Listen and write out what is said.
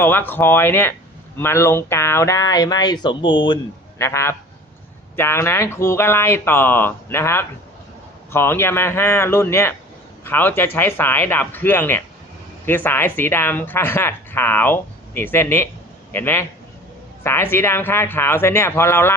ว่าคอยเนี่ยมันลงกาวได้ไม่สมบูรณ์นะครับ จากนั้นครูก็ไล่ต่อนะครับ ของยามาฮ่ารุ่นเนี้ยเขาจะใช้สายดับเครื่องเนี่ย คือสายสีดำคาดขาวนี่เส้นนี้เห็นไหม สายสีดำคาดขาวเส้นเนี้ยพอเรา